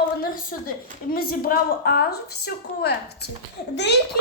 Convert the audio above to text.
Сюди. І ми зібрали аж всю колекцію. Деякі